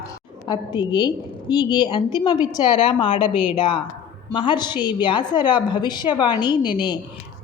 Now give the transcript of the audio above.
ಅತ್ತಿಗೆ, ಹೀಗೆ ಅಂತಿಮ ವಿಚಾರ ಮಾಡಬೇಡ. ಮಹರ್ಷಿ ವ್ಯಾಸರ ಭವಿಷ್ಯವಾಣಿ ನೆನೆ.